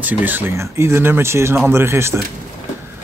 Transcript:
Wisselingen. Ieder nummertje is een ander register.